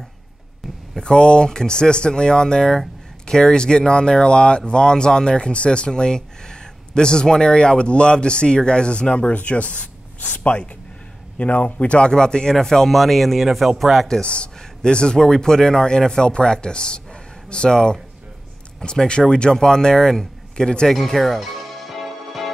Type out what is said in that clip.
Nicole consistently on there. Carrie's getting on there a lot. Vaughn's on there consistently. This is one area I would love to see your guys' numbers just spike. You know, we talk about the NFL money and the NFL practice. This is where we put in our NFL practice. So let's make sure we jump on there and get it taken care of.